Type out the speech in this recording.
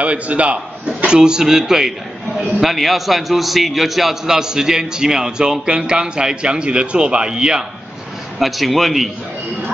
会知道猪是不是对的。那你要算出 C，你就要知道时间几秒钟，跟刚才讲解的做法一样。那请问你？